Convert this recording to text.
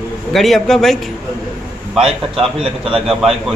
गाड़ी आपका bike? Bike का चाबी लेके चला गया, बाइक को।